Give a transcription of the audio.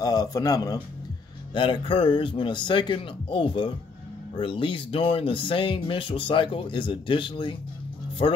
phenomena that occurs when a second ova released during the same menstrual cycle is additionally fertilized.